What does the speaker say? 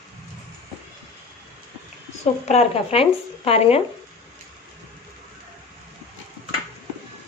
சூப்பராக இருக்கா ஃப்ரெண்ட்ஸ்? பாருங்கள்.